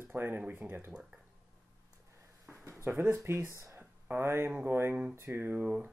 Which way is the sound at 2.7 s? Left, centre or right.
Right.